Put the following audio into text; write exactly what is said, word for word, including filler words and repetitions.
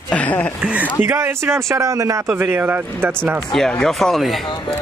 You got Instagram shout out in the Napa video. That that's enough. Yeah, go follow me.